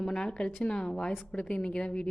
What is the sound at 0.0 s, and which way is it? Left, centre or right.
A woman's voice, centre.